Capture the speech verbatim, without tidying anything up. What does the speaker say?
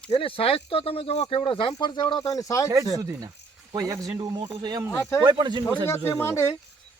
એની size તો તમે જુઓ, કેવડો જામફળ જેવડો તો એની સાઈઝ છે. ઠેઠ સુધીના કોઈ એક ઝીંડું મોટું છે એમ નહીં, આ છે કોઈ પણ ઝીંડું સાહેબ જોઈ લો. થળિયાથી માંડી.